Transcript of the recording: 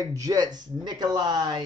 Jets, Nikolai